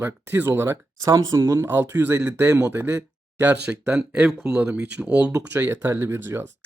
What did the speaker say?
Tiz olarak Samsung'un 650D modeli gerçekten ev kullanımı için oldukça yeterli bir cihaz.